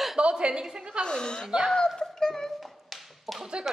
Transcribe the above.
너 제니 생각하고 있는 중이야? 어떡해. 갑자기.